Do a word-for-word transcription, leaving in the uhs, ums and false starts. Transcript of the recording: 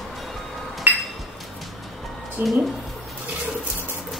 চিনি।